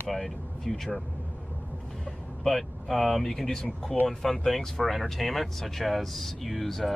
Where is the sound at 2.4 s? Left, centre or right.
Centre.